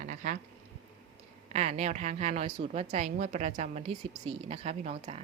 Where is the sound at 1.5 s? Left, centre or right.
Right.